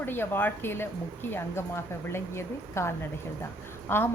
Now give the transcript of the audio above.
வாழ்க்கையில முக்கிய அங்கமாக விளங்கியது கால்நடைகள் தான். ஆமா.